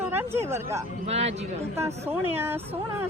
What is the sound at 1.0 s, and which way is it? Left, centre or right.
Speech, right.